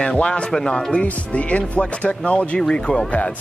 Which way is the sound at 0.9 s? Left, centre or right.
Left.